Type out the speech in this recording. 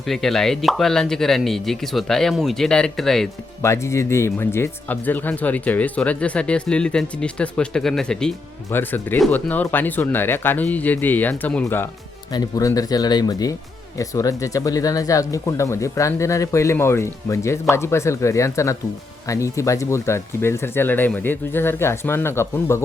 Play केला आहे दिग्पाल लांजेकर यांनी, जे की स्वतः या मूवीचे डायरेक्टर आहेत. बाजी जेधे म्हणजेच अफजल खान स्वारीच्या वेळेस स्वराज्यासाठी असलेली त्यांची निष्ठा स्पष्ट करण्यासाठी भरसदरेत वतनावर पाणी सोडणाऱ्या कान्होजी जेधे यांचा मुलगा आणि पुरंदरच्या लढाईमध्ये या स्वराज्याच्या बलिदानाच्या अग्निकुंडामध्ये प्राण देणारे पहिले मावळे म्हणजेच बाजी पासलकर यांचा नातू. आणि इथे बाजी बोलतात की बेलसरच्या लढाईमध्ये तुझ्यासारख्या हशमांना कापून भगवा.